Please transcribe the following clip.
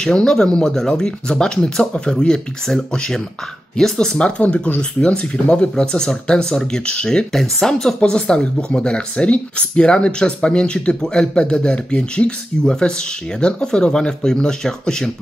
Się nowemu modelowi. Zobaczmy, co oferuje Pixel 8a. Jest to smartfon wykorzystujący firmowy procesor Tensor G3, ten sam co w pozostałych dwóch modelach serii, wspierany przez pamięci typu LPDDR5X i UFS 3.1, oferowane w pojemnościach 8